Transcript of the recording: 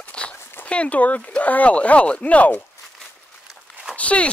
Pandora, Howlett, no. Caesar.